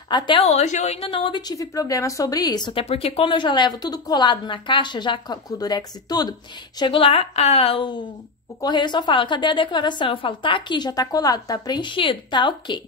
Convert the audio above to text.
Até hoje eu ainda não obtive problema sobre isso, até porque como eu já levo tudo colado na caixa, já com o durex e tudo, chego lá, o correio só fala, cadê a declaração? Eu falo, tá aqui, já tá colado, tá preenchido, tá ok.